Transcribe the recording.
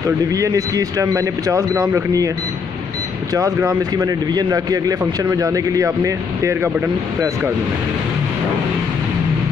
तो डिवीजन इसकी इस टाइम मैंने 50 ग्राम रखनी है। 50 ग्राम इसकी मैंने डिवीजन रखी। अगले फंक्शन में जाने के लिए आपने टेयर का बटन प्रेस कर देना है।